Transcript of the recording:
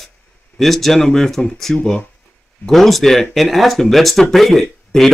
This gentleman from Cuba goes there and asks him, let's debate it. They